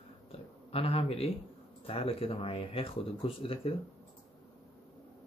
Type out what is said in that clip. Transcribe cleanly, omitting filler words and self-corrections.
طيب أنا هعمل إيه؟ تعالى كده معايا، هاخد الجزء ده كده.